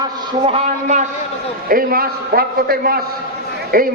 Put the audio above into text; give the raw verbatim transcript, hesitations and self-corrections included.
সুমহান মাস, এই মাস বরকতের মাস, এই।